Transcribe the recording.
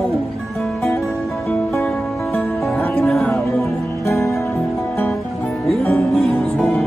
How can I roll? If the wheels won't